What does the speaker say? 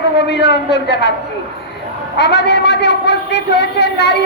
এবং অভিনন্দন জানাচ্ছি। আমাদের মাঝে উপস্থিত হয়েছেন নারী।